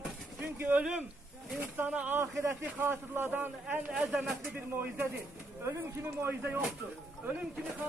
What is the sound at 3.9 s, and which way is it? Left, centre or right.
Speech, centre.